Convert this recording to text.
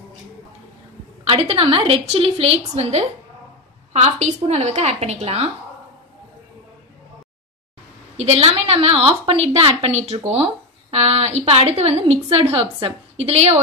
அடுத்து நம்ம red chilli flakes வந்து ஹாஃப் டீஸ்பூன் அளவுக்கு ஆட் பண்ணிக்கலாம். இதெல்லாமே நம்ம ஆஃப் பண்ணிட்டு தான் ஆட் பண்ணிட்டு இருக்கோம். இப்போ அடுத்து வந்து மிக்சட் ஹெர்ப்ஸ், இதுலேயே.